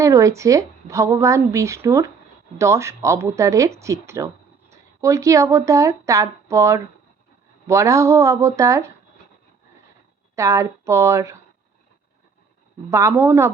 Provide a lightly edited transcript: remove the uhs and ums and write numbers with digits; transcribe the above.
রয়েছে ভগবান বিষ্ণুর 10 অবতারের চিত্র। কল্কি অবতার, তারপর বরাহ অবতার, তারপর বামন।